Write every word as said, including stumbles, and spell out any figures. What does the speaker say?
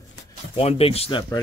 One big snip. Ready?